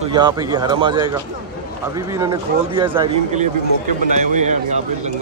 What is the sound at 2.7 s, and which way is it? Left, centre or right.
Speech, right.